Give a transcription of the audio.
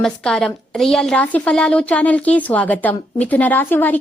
నమస్కారం. రియల్ రాశి ఫలాలు ఛానల్ కి స్వాగతం. మిథున రాశి వారికి.